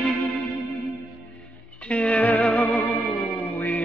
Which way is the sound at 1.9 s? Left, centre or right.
Left.